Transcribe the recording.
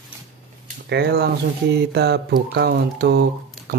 Oke, langsung kita buka untuk.